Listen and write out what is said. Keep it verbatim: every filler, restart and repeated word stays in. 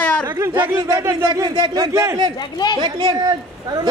यार। Jacqueline Jacqueline Jacqueline Jacqueline Jacqueline Jacqueline.